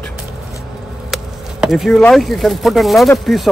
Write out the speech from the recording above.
If you like, you can put another piece